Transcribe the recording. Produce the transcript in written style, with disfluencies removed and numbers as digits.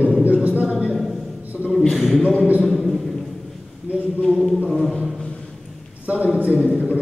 Между старыми сотрудниками и новыми сотрудниками, между старыми целями, которые